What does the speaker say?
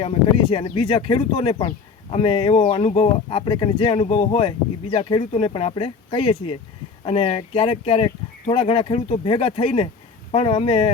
અમે કરીએ છીએ અને બીજા ખેડૂતોને પણ અમે એવો અનુભવ, આપણે કને જે અનુભવ હોય એ બીજા ખેડૂતોને પણ આપણે કહીએ છીએ. અને ક્યારેક ક્યારેક થોડા ઘણા ખેડૂતો ભેગા થઈને પણ અમે.